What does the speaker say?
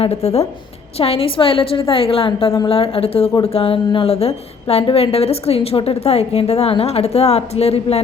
അടുത്തത് ചൈനീസ് വയലറ്റിന്റെ തൈകളാണ് കേട്ടോ നമ്മൾ അടുത്തത് കൊടുക്കാനുള്ളത്. പ്ലാന്റ് വേണ്ടവർ സ്ക്രീൻഷോട്ട് എടുത്ത് അയക്കേണ്ടതാണ്. അടുത്തത് ആർട്ടിലറി പ്ലാന്റ്.